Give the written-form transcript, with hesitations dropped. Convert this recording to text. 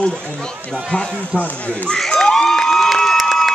And Nakaki Tanji.